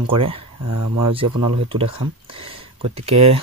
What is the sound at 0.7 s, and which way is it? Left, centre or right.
Speech, right.